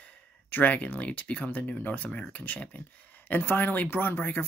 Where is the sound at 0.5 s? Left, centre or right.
Left.